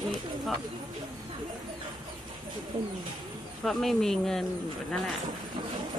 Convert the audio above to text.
เพราะไม่มีเงินนั่นแหละ